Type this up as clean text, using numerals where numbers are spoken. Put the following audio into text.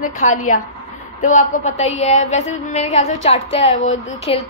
खा लिया तो वो आपको पता ही है। वैसे मेरे ख्याल से वो चाटता है, वो खेल।